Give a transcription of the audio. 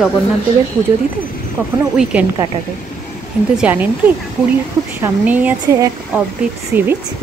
জগন্নাথ দেবের পুজো দিতে, কখনো উইকেন্ড কাটাতে। কিন্তু জানেন কি, পুরীর খুব সামনেই আছে এক offbeat sea beach.